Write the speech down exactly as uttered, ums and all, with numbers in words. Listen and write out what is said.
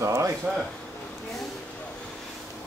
All right, huh? Yeah.